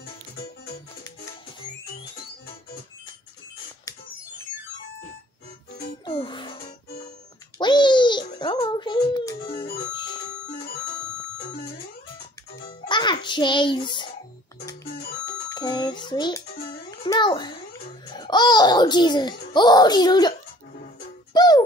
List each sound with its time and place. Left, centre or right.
6.0 s music: left
12.8 s music: centre
15.5 s a sound: centre
18.1 s babbling: centre
19.5 s a child's voice: centre
21.3 s music: centre